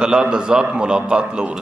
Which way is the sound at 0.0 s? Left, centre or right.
Centre.